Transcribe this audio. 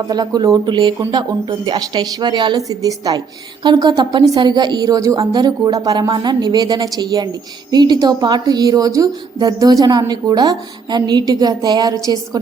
సంపదలకు లోటు లేకుండా ఉంటుంది. అష్టైశ్వర్యాలు సిద్ధిస్తాయి. కనుక తప్పనిసరిగా ఈరోజు అందరూ కూడా పరమాన్న నివేదన చెయ్యండి. వీటితో పాటు ఈరోజు దద్దోజనాన్ని కూడా నీట్గా తయారు చేసుకొని.